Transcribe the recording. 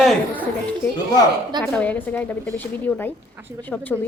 দেখতে কাটা হয়ে গেছে গা, এটার ভিতরে বেশি ভিডিও নাই, সব ছবি।